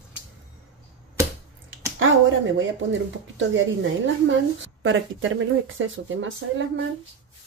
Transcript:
Ahora me voy a poner un poquito de harina en las manos para quitarme los excesos de masa de las manos.